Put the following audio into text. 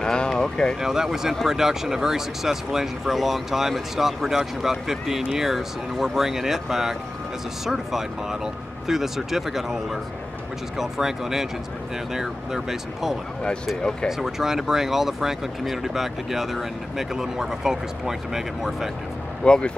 Oh, okay. Now that was in production, a very successful engine for a long time. It stopped production about 15 years, and we're bringing it back as a certified model through the certificate holder, which is called Franklin Engines, and they're based in Poland. I see, okay. So we're trying to bring all the Franklin community back together and make a little more of a focus point to make it more effective. Well, before